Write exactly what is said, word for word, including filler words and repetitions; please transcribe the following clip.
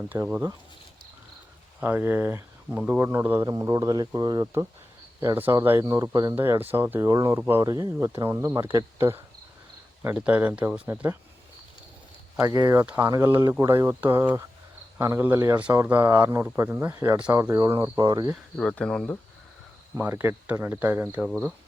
ಅಂತ ಹೇಳ್ಬೋದು. ಹಾಗೆ ಮುಂಡಗೋಡು ನೋಡೋದಾದರೆ, ಮುಂಡಗೋಡದಲ್ಲಿ ಕೂಡ ಇವತ್ತು ಎರಡು ಸಾವಿರದ ಐದುನೂರು ರೂಪಾಯಿಂದ ಎರಡು ಸಾವಿರದ ಏಳ್ನೂರು ರೂಪಾಯಿವರೆಗೆ ಇವತ್ತಿನ ಒಂದು ಮಾರ್ಕೆಟ್ ನಡೀತಾ ಇದೆ ಅಂತ ಹೇಳ್ಬೋದು ಸ್ನೇಹಿತರೆ. ಹಾಗೆ ಇವತ್ತು ಹಾನಗಲ್ಲಲ್ಲಿ ಕೂಡ ಇವತ್ತು ಹಾನಗಲ್ದಲ್ಲಿ ಎರಡು ಸಾವಿರದ ಆರುನೂರು ರೂಪಾಯಿಂದ ಎರಡು ಸಾವಿರದ ಏಳ್ನೂರು ರೂಪಾಯಿವರೆಗೆ ಇವತ್ತಿನ ಒಂದು ಮಾರ್ಕೆಟ್ ನಡೀತಾ ಇದೆ ಅಂತ ಹೇಳ್ಬೋದು.